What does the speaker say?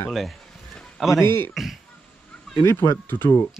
Boleh. Apa nih? Ini buat duduk.